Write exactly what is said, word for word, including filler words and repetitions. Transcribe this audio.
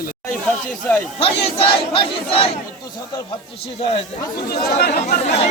ফাঁসি চাই, ফাঁসি চাই, ফাঁসি চাই। কুদ্দুস হত্যার ফাঁসি চাই।